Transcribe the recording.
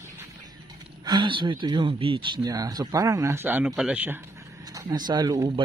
So ito yung beach niya. So parang nasa ano pala siya. Nasa looban.